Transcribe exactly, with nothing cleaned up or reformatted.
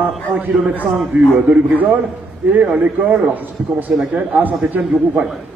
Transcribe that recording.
un kilomètre cinq du, de Lubrizol, et euh, l'école, alors je ne sais plus comment c'est laquelle, à Saint-Étienne-du-Rouvray.